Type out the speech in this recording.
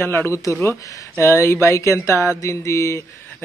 అడుగుతుర్రు, ఈ బైక్ ఎంత, దీనిది.